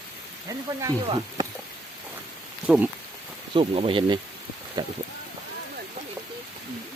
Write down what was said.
เห็นคนยังอยู่อ่ะ ซุ่มซุ่มก็ไม่เห็นนี่ไก่